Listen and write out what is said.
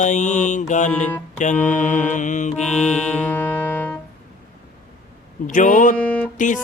گل چنگی۔ جو تس۔